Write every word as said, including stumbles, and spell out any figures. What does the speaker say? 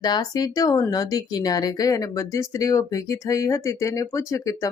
દાસી તો નદી કિનારે ગઈ અને બધી સ્ત્રીઓ ભેગી થઈ હતી, તેને પૂછ્યું કે.